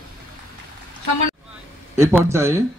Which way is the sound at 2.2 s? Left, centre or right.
Centre.